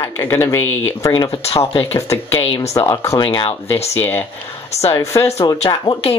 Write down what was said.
Are going to be bringing up a topic of the games that are coming out this year. So, first of all, Jack, what game